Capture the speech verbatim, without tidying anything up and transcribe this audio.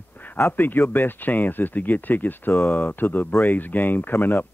I think your best chance is to get tickets to, uh, to the Braves game coming up.